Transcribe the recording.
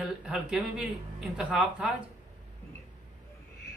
हल्के में भी इंतखाब था आज?